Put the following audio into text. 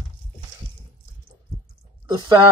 The